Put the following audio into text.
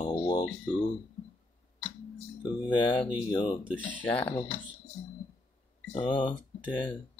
Walk through the valley of the shadows of death.